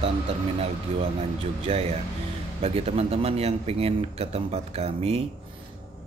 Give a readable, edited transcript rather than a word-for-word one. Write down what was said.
Terminal Giwangan Jogja ya. Bagi teman-teman yang pengen ke tempat kami,